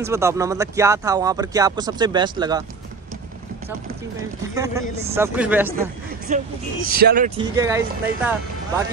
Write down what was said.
बताओ अपना, मतलब क्या था वहाँ पर, क्या आपको सबसे बेस्ट लगा? सब कुछ ही बेस्ट। सब कुछ बेस्ट था। चलो ठीक है गाइस, इतना ही था बाकी।